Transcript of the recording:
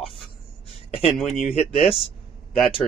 And when you hit this, that turns.